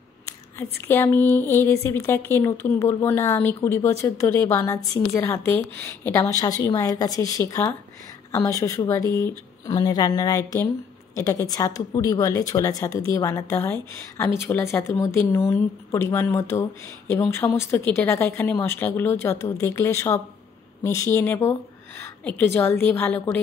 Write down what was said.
আজকে আমি এই রেসিপিটাকে নতুন বলবো না, আমি 20 বছর ধরে বানাচ্ছি নিজের হাতে। এটা আমার শাশুড়ি মায়ের কাছে শেখা, আমার শ্বশুরবাড়ির মানে রান্নার আইটেম। এটাকে ছাতু পুরি বলে, ছোলা ছাতু দিয়ে বানাতে হয়। আমি ছোলা ছাতুর মধ্যে নুন পরিমাণ মতো এবং সমস্ত কেটে রাখা এখানে মশলাগুলো যত দেখলে সব মিশিয়ে নেব। একটু জল দিয়ে ভালো করে।